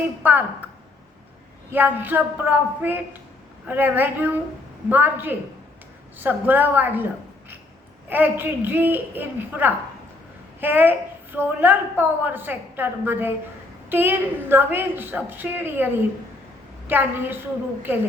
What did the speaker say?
Park यांचं profit, revenue, margin सगळं वाढलं. HG infra हे सोलर पॉवर सेक्टरमध्ये तीन नवीन सबसिडियरी त्यांनी सुरू केले.